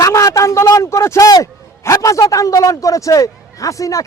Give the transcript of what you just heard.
জামাত আন্দোলন করেছে, হেফাজত আন্দোলন করেছে, হাসিনা।